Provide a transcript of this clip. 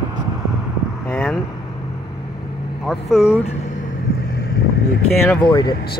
And our food, you can't avoid it.